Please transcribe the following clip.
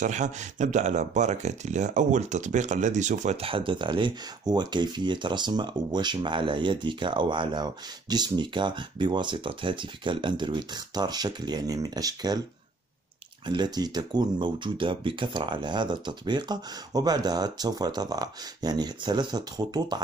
الشرح. نبدأ على بركة الله. أول تطبيق الذي سوف أتحدث عليه هو كيفية رسم وشم على يدك أو على جسمك بواسطة هاتفك الأندرويد. اختار شكل يعني من أشكال التي تكون موجودة بكثرة على هذا التطبيق، وبعدها سوف تضع يعني ثلاثة خطوط.